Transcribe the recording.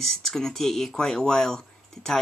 It's going to take you quite a while to tie.